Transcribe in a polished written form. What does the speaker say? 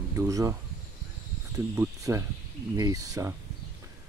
Dużo w tym budce miejsca.